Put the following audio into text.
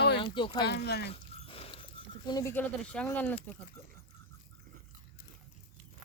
आणि तो खाईन. कुणी बी केलं तरी शेंगदाणे नसतो खात.